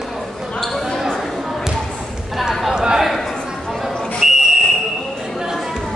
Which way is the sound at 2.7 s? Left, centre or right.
Centre.